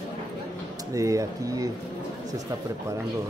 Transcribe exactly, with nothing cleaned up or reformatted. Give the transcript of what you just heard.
Eh, aquí se está preparando.